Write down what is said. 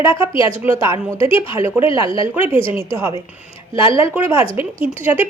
রাখা পেঁয়াজগুলো তার মধ্যে দিয়ে ভালো করে লাল লাল করে ভেজে নিতে হবে। লাল লাল করে ভাজবেন কিন্তু যাতে